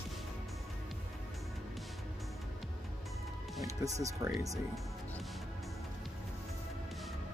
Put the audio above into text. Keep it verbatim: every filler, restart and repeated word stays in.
Like, this is crazy.